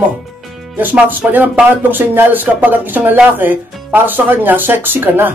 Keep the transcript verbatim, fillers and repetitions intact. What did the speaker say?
Yes, mga kaspat, yan ang pangatlong senyales kapag ang isang lalaki, para sa kanya, sexy ka na.